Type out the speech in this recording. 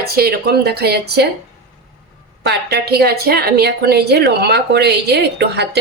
আছে, এরকম দেখা যাচ্ছে, পাটটা ঠিক আছে। আমি এখন এই যে লম্বা করে এই যে একটু হাতে।